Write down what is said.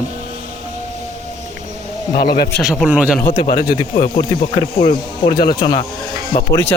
ভালো ব্যবসা সফল নৌযান হতে পারে যদি কর্তৃপক্ষের পর্যালোচনা বা পরিচালনা।